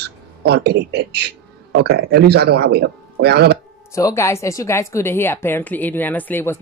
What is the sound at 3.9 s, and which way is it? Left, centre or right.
A woman's voice, left.